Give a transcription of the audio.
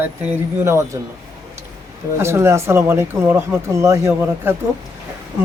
থেকে রিভিউ নেওয়ার জন্য। আসলে আসসালামু আলাইকুম রহমতুল্লাহি ওবরাকাতু।